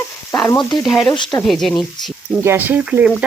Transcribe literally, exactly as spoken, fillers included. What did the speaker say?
তার মধ্যে ঢ্যাঁড়সটা ভেজে নিচ্ছি। গ্যাসের ফ্লেমটা।